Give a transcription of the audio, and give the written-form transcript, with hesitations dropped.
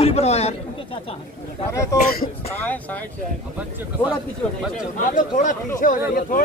अरे तो थोड़ा पीछे हो जाइए, थोड़ा पीछे हो जाइए।